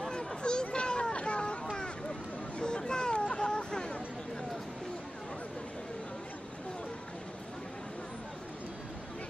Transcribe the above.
小さいお父さん、小さいお父さん。